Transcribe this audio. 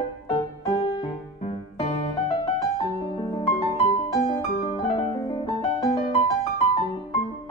(no speech)